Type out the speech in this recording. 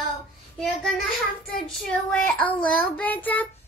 You're gonna have to chew it a little bit.